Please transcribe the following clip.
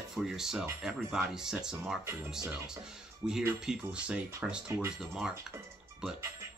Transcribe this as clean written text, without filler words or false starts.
For yourself. Everybody sets a mark for themselves. We hear people say press towards the mark, but